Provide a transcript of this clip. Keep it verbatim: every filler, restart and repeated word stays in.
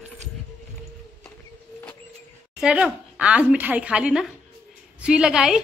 सरो आज मिठाई खा ली ना, सुई लगाई।